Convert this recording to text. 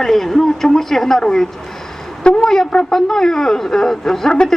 Ну, чомусь ігнорують. Тому я пропоную зробити.